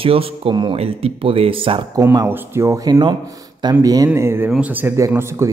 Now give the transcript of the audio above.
Como el tipo de sarcoma osteógeno. También debemos hacer diagnóstico.